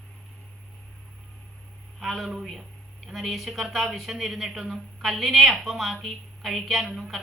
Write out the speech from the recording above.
Hallelujah. എന്നാൽ യേശു കർത്താവ് വിശന്നിരുന്നിട്ടൊന്നും കല്ലിനെ അപ്പമാക്കി കഴിക്കാനൊന്നും.